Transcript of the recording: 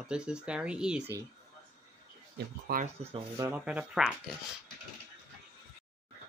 This is very easy. It requires just a little bit of practice.